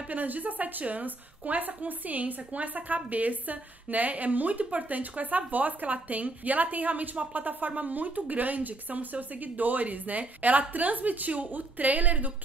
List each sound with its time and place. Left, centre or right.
0.1 s a woman's voice: right